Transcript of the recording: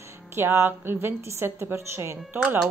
che ha il 27%, la